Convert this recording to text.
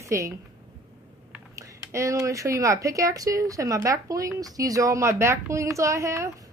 Thing. And let me show you my pickaxes and my back blings. These are all my back blings I have.